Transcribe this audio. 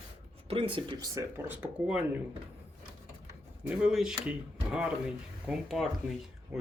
В принципі, все по розпакуванню. Невеличкий, гарний, компактний.